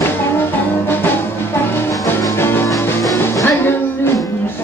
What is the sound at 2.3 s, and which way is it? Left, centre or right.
Music, left.